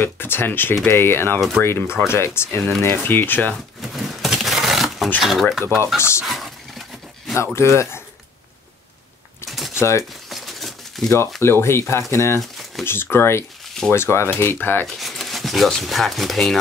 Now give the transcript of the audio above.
Could potentially be another breeding project in the near future. I'm just going to rip the box. That will do it. So you got a little heat pack in there, which is great. Always got to have a heat pack. You got some packing peanuts.